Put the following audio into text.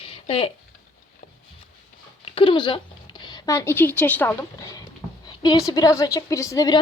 Kırmızı. Ben iki çeşit aldım. Birisi biraz açık, birisi de biraz